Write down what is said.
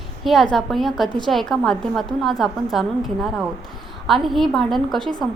हे आज आपण या कथेच्या एका माध्यमातून आज आपण जाणून घेणार आहोत. आणि ही भांडण कशी.